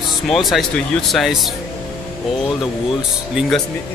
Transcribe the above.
Small size to huge size, all the wools, lingas.